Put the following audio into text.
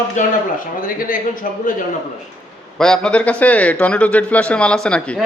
ঝর্ণা plus আমাদের এখানে এখন সবগুলো ঝর্ণা প্লাস। ভাই আপনাদের কাছে টর্নেডো জেড প্লাসের মাল আছে নাকি? হ্যাঁ।